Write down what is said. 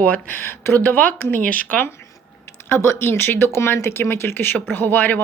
Трудова книжка або інший документ, який ми тільки що проговорювали.